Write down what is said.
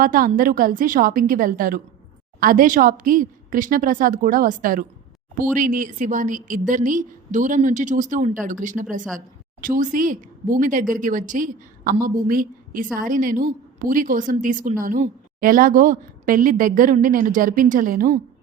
తర్వాత అందరూ కలిసి షాపింగ్కి వెళ్తారు. అదే షాప్కి కృష్ణప్రసాద్ కూడా వస్తారు. పూరిని శివాని ఇద్దరిని దూరం నుంచి చూస్తూ ఉంటాడు కృష్ణప్రసాద్. చూసి భూమి దగ్గరికి వచ్చి, అమ్మ భూమి, ఈసారి నేను పూరి కోసం తీసుకున్నాను. ఎలాగో పెళ్లి దగ్గరుండి నేను జరిపించలేను.